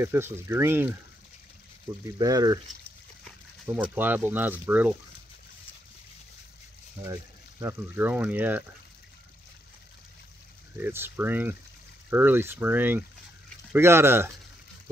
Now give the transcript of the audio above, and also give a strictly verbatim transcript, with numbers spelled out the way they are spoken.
If this was green, would be better. A little more pliable, not as brittle. Uh, nothing's growing yet. It's spring, early spring. We got a